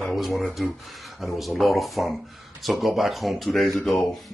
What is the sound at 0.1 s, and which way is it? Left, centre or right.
Speech, centre.